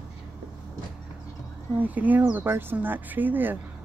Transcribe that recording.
Well, you can hear all the birds in that tree there.